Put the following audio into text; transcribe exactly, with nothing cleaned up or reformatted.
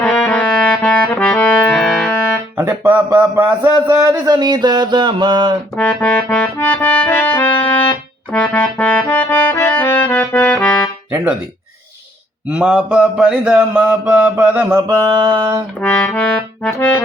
అంటే ప ప ప స స రి స ని the the మ. రెండోది మా ప పని ద మా ప ప ద మ ప.